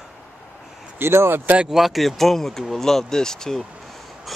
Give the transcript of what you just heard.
You know, I bet Rocket and Bullwinkle will love this too.